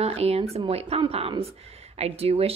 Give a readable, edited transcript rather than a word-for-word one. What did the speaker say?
And some white pom-poms. I do wish